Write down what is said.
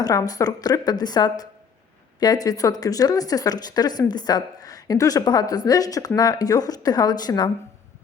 Грам 43,50, 5% жирності 44,70. І дуже багато знижечок на йогурти "Галичина".